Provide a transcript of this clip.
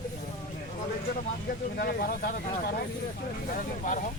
তুমি দাদা পার হও, দাদা তুমি পার হও, দাদা তুমি পার হও।